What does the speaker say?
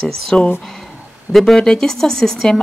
So the biodigester system